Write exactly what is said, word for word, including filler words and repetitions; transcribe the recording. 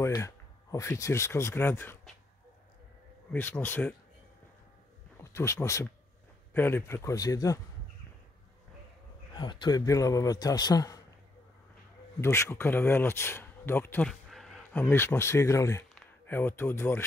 Je oficirska zgrada. Mi smo se, tu smo se peli preko zida. A tu je bila Baba Tasa, Duško Karavelac, doktor, a mi smo se igrali, evo tu u dvorištu.